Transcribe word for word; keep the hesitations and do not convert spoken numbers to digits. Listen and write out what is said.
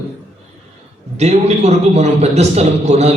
దేవుని కొరకు మనం పెద్ద స్థలం కొనాలి.